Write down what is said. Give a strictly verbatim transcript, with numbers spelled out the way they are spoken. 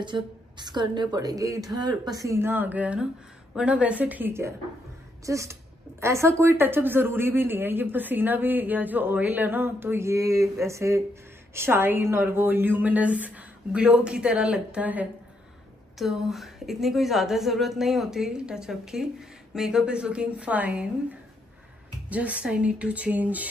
Touch-ups करने पड़ेंगे, इधर पसीना आ गया है ना, वरना वैसे ठीक है। जस्ट ऐसा कोई टचअप ज़रूरी भी नहीं है। ये पसीना भी या जो ऑयल है ना, तो ये ऐसे शाइन और वो ल्यूमिनस ग्लो की तरह लगता है, तो इतनी कोई ज़्यादा ज़रूरत नहीं होती टचअप की। Makeup is looking fine, just I need to change.